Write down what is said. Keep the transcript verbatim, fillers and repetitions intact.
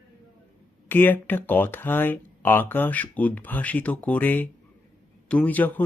কে একটা কথায় আকাশ উদ্ভাসিত করে তুমি যখন।